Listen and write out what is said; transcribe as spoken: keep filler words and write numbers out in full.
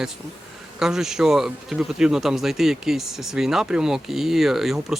Кажуть, що тобі потрібно там знайти якийсь свій напрямок і його.